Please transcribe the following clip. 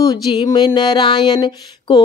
Gym Narayan को।